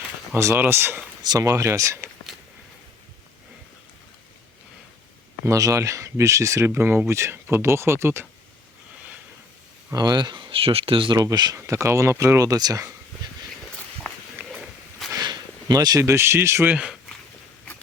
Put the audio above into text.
А зараз сама грязь. На жаль, більшість риби, мабуть, подохла тут. Але що ж ти зробиш? Така вона природа ця. Наче й дощі йшли.